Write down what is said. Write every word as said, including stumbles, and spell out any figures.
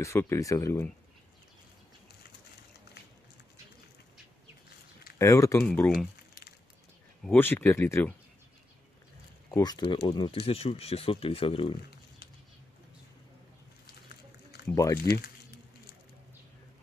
шістсот п'ятдесят гривень. Евертон Брум. Горщик п'ять літрів. Коштує одну тисячу шістсот п'ятдесят гривень. Бадді.